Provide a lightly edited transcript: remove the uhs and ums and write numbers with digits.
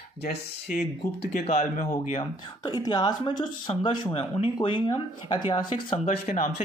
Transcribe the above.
जैसे गुप्त के काल में हो गया। तो इतिहास में जो संघर्ष हुए हैं उन्हीं को ही हम ऐतिहासिक संघर्ष के नाम से।